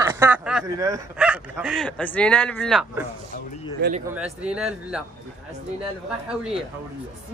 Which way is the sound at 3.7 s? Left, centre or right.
Right.